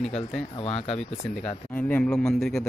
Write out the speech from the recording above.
निकलते हैं और वहाँ का भी कुछ सीन दिखाते हैं। फाइनली हम लोग मंदिर के।